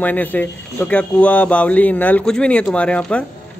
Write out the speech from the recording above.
महीने से, तो क्या कुआं, बावली, नल कुछ भी नहीं है तुम्हारे यहाँ पर?